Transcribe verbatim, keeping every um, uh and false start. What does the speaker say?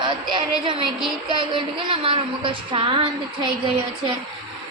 અત્યારે જો મેં ગીત ગાઈ ગયું ને, મારો મગજ શાંત થઈ ગયો છે.